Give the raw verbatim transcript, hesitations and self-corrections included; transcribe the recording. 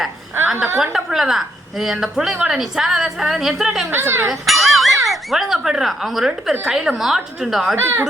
அந்த கொண்ட புள்ள தான். அந்த பிள்ளைங்களோட நீ சேராத சேராத எத்தனை டைம்ல சொல்றது? ஒழுங்கா படுறா. அவங்க ரெண்டு பேர் கையில மாட்டிட்டுண்டா அடி.